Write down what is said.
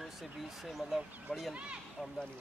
उससे बीज से मतलब बढ़िया आमदनी।